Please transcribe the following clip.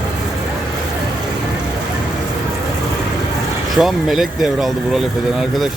Şu an Melek devraldı Vural Efe'den arkadaşlar.